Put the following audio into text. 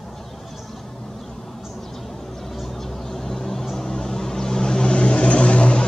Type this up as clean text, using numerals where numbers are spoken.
(no speech)